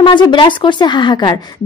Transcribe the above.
মাঝে বিরাজ করছে হাহাকার।